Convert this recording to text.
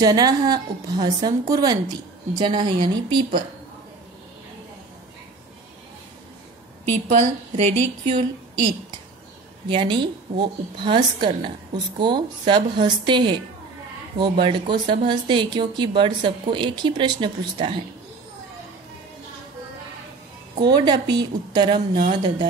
जनाः उपहासं कुर्वन्ति। जनाः यानी people. People ridiculed it यानी वो उपहास करना, उसको सब हंसते हैं, वो बर्ड को सब हंसते हैं क्योंकि बर्ड सबको एक ही प्रश्न पूछता है। कोडपि उत्तरम न।